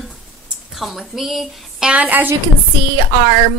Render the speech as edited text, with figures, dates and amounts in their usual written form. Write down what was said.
Come with me. And as you can see, our